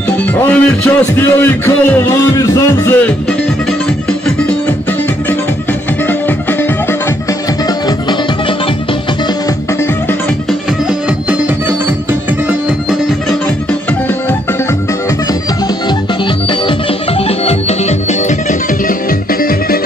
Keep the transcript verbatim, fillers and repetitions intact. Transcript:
Amir časti ovim kolom, Amir Zanze.